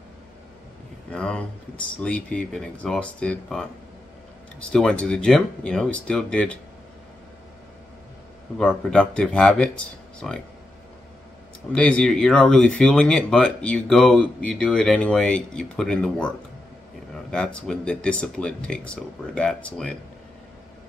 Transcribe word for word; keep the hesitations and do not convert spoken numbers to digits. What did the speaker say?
You know, been sleepy, been exhausted, but still went to the gym. You know, we still did our productive habits. It's like some days you're, you're not really feeling it, but you go, you do it anyway, you put in the work. You know, that's when the discipline takes over. That's when.